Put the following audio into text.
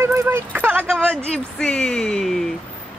ביי ביי, כל הכבוד ג'יפסי!